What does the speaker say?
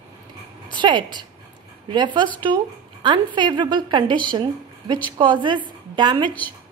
Threat refers to unfavorable condition which causes damage.